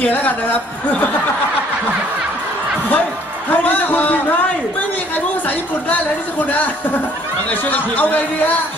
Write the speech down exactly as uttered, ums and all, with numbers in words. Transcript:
แล้วกันนะครับ เฮ้ยให้นิชคุณพิมพ์ให้ ไม่มีใครพูดภาษาญี่ปุ่นได้เลยนิชคุณนะ เอาไงช่วยกันพิมพ์ เอาไงดีฮะ